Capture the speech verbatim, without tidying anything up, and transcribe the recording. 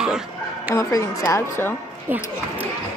So I'm a freaking sad, so. Yeah.